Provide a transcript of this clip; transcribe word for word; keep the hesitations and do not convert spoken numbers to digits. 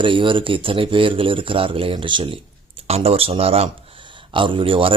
இவருக்கு இத்தனை பேர்கள் இருக்கிறார்களே என்று சொல்லி. ஆண்டவர் சொன்னாராம், அவர்களுடைய வர.